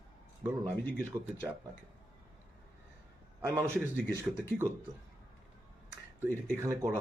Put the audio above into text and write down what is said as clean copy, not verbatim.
বলুন, আমি জিজ্ঞেস করতে চাই আপনাকে, আমি মানুষের কাছে জিজ্ঞেস করতে কি করতো? তো এখানে করা।